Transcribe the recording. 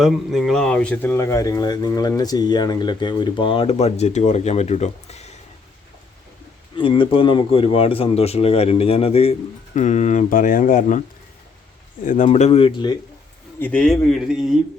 നിങ്ങളെ ആവശ്യത്തിനുള്ള കാര്യങ്ങൾ നിങ്ങൾ തന്നെ ചെയ്യുകയാണെങ്കിലൊക്കെ ഒരുപാട് ബഡ്ജറ്റ് കുറയ്ക്കാൻ പറ്റും കേട്ടോ. ഇന്നിപ്പോൾ നമുക്ക് ഒരുപാട് സന്തോഷമുള്ള കാര്യമുണ്ട്. ഞാനത് പറയാൻ കാരണം, നമ്മുടെ വീട്ടിൽ ഇതേ വീട് ഈ